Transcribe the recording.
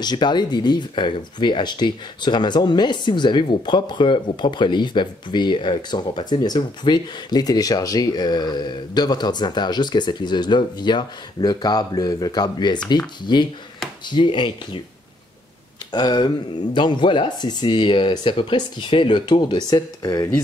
J'ai parlé des livres que vous pouvez acheter sur Amazon, mais si vous avez vos propres livres, ben vous pouvez, qui sont compatibles, bien sûr, vous pouvez les télécharger de votre ordinateur jusqu'à cette liseuse-là via le câble USB qui est inclus. Donc voilà, c'est à peu près ce qui fait le tour de cette liseuse.